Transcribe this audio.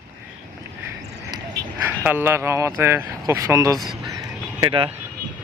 আল্লাহর রহমতে খুব সুন্দর এটা।